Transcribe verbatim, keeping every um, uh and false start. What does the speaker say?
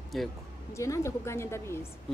Yego. Njye nanjye ku bwanjye ndabizi.